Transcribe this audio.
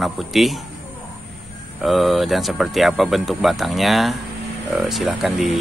Putih, dan seperti apa bentuk batangnya, silahkan.